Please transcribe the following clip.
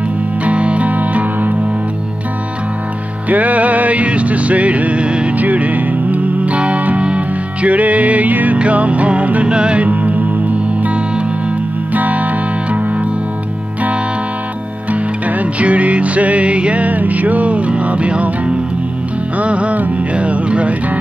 Yeah, I used to say to Judy, Judy, you come home tonight. And Judy'd say, yeah, sure, I'll be home. Uh-huh, yeah, right.